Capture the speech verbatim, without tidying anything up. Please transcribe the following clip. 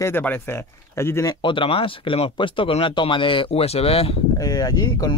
¿Qué te parece? Y allí tiene otra más que le hemos puesto con una toma de U S B eh, allí, con